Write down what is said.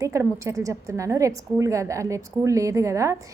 ఇక్కడ ముచ్చట్లు చెప్తున్నాను. రేపు స్కూల్ కదా, రేపు స్కూల్ లేదు కదా.